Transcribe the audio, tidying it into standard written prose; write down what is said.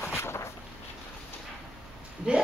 This